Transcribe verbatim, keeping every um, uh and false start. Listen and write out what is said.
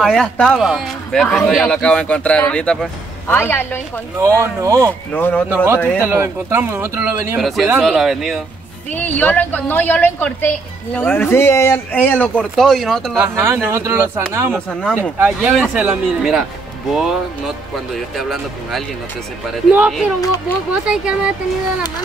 Allá estaba. Ve, pues no, ya lo acabo de encontrar ahorita, pues. Ay, ya lo encontré. No, no. No, nosotros, nosotros te lo encontramos, nosotros lo veníamos cuidando. Pero si él solo ha venido. Sí, yo lo encontré. No, yo lo encorté. Lo... Sí, ella, ella lo cortó y nosotros lo, Ajá, nosotros lo sanamos. Lo sanamos. Ah, llévensela, miren. Mira, vos no, cuando yo esté hablando con alguien, no te separes de mí. No, pero vos, vos, vos sabés que me ha tenido la mano.